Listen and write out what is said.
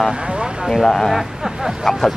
như là ẩm thực.